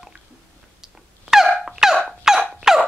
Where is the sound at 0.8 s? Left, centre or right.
Centre.